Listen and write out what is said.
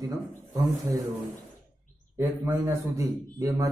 ભંગ થયેલો હોય. એક મહિના સુધી બે.